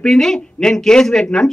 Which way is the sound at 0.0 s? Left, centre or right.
Centre.